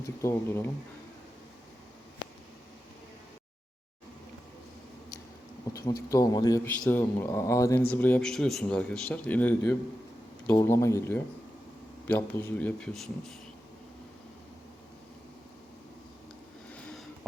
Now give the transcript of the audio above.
Otomatik dolduralım. Otomatik dolmadı. Yapıştıralım. AD'nizi buraya yapıştırıyorsunuz arkadaşlar. İleri diyor. Doğrulama geliyor. Yapbozu yapıyorsunuz.